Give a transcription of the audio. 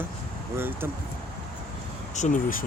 Ви там Що не вийшло?